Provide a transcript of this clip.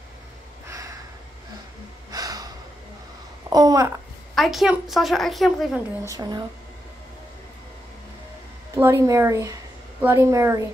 Oh my, I can't, Sasha, I can't believe I'm doing this right now. Bloody Mary. Bloody Mary.